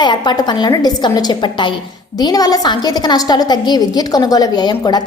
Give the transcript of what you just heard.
ఏర్పాటు పనులను డిస్కంలు చేపట్టాయి. దీనివల్ల సాంకేతిక నష్టాలు తగ్గి విద్యుత్ కొనుగోలు వ్యయం కూడా